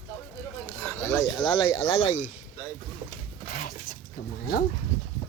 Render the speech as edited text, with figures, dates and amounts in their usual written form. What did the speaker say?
Alalay, alalay, alalay. Kamay.